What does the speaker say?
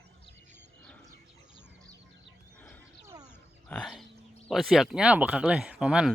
ไปปล่อยเสียกยาวบักคักเลยประมาณ